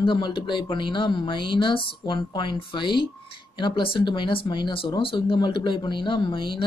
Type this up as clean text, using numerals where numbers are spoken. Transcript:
இங்கே மல்டிப்ளை பண்ணிங்கன்னா -1.5, ஏன்னா plus into minus minus வரும். ஸோ இங்கே மல்டிப்ளை பண்ணிங்கன்னா.